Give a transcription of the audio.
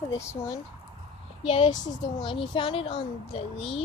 This one. Yeah, this is the one. He found it on the leaves.